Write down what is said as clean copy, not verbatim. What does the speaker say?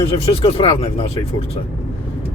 Że wszystko sprawne w naszej furce.